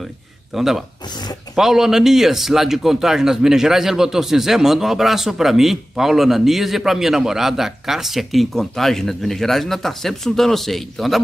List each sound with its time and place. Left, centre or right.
0.6 s speech: centre